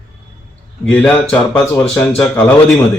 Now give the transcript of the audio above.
गेल्या 4-5 वर्षांच्या कालावधीमध्ये.